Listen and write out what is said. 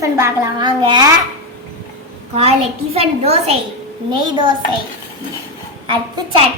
Tiffin பார்க்கலாம் வாங்க. காலை டிஃபன் தோசை, நெய் தோசை, அடுத்து சட்னி.